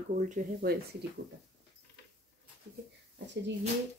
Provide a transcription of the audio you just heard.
Gold जो है वो LCD गोटा, ठीक है। अच्छा जी, ये।